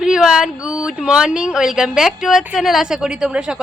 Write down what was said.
Everyone, good morning, welcome back to our channel. আশা করি তোমরা সকলে